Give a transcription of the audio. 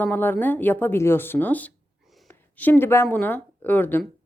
Yapabiliyorsunuz. Şimdi ben bunu ördüm.